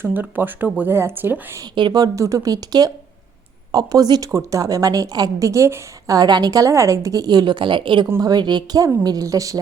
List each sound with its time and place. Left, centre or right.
0.0 s speech: right
1.9 s a woman's voice: right
4.3 s a woman's voice: right
6.1 s a woman's voice: right
8.2 s a woman's voice: right
9.0 s a woman's voice: right